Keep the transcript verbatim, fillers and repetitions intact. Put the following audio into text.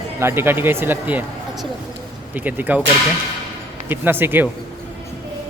लाठी काठी कैसी लगती है? अच्छी लगती है. ठीक है, दिखाओ करके. कितना सीखे हो?